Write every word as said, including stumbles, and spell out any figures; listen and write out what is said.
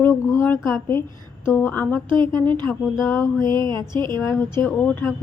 পুরো ঘর কাঁপে। তো আমার তো এখানে ঠাকুর দেওয়া হয়ে গেছে, এবার হচ্ছে ও ঠাকুর।